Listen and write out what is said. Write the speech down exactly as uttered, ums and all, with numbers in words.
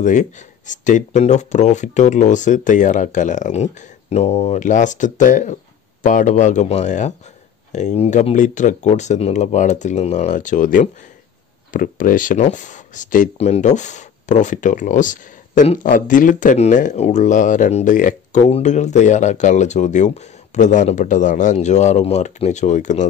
Statement of profit or loss തയ്യാറാക്കലാണ്. No ലാസ്റ്റത്തെ പാഠഭാഗമായ incomplete records എന്നുള്ള പാഠത്തിൽ നിന്നാണ് ആ ചോദ്യം. Preparation of statement of profit or loss. Then അതിൽ തന്നെ ഉള്ള രണ്ട് അക്കൗണ്ടുകൾ തയ്യാറാക്കാനുള്ള ചോദ്യവും പ്രധാനപ്പെട്ടതാണ്. അഞ്ചോ ആറോ മാർക്കിന് ചോദിക്കുന്നത്.